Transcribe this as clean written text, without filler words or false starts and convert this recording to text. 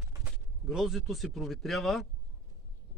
Гроздето се проветрява.